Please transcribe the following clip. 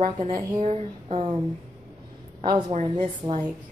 Rocking that hair. I was wearing this like